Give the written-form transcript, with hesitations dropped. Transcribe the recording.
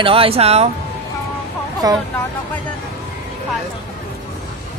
Nó hay sao? Không. Nó quay ra.